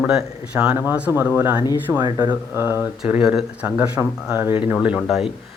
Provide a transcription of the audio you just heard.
നമ്മുടെ ഷാനവാസും അതുപോലെ അനീഷുമായിട്ടൊരു ചെറിയൊരു സംഘർഷം വീടിനുള്ളിലുണ്ടായി.